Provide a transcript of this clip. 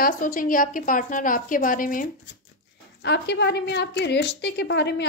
क्या सोचेंगे आपके पार्टनर आपके बारे में, आपके बारे में, आपके रिश्ते के बारे में।